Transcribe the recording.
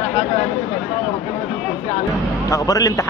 حاجة ممكن تحصل وربنا لازم التوفيق عليهم. اخبار الامتحان.